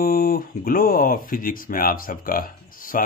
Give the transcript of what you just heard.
Glow of physics में आप सबका स्वागत।